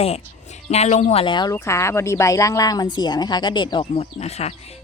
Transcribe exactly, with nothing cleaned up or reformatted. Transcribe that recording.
ตก งานลงหัวแล้วลูกค้าพอดีใบล่างๆมันเสียไหมคะ ก็เด็ดออกหมดนะคะ